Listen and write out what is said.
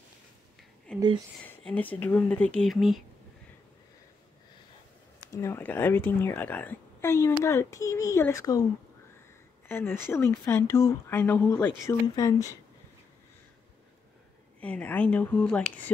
And this is the room that they gave me. You know, I got everything here. I even got a TV. Let's go. And a ceiling fan too. I know who likes ceiling fans. And I know who likes